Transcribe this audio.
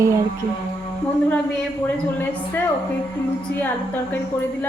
এই আর কি। বন্ধুরা, মেয়ে পড়ে চলে এসছে, ওকে একটু লুচি আলুর তরকারি করে দিলাম।